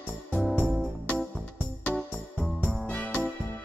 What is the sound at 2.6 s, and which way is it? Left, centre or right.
Music, centre.